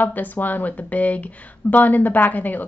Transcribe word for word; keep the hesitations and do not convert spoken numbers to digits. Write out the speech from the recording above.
Love this one with the big bun in the back. I think it looks